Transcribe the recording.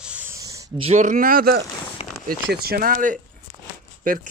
Giornata eccezionale perché